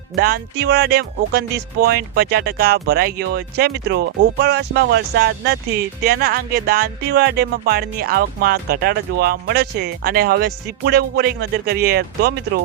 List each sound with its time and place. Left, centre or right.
0.2 s speech: right